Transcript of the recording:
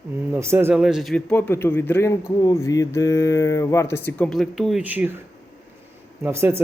Все залежить від попиту, від ринку, від вартості комплектуючих. На все це.